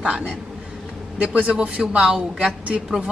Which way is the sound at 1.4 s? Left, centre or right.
Right.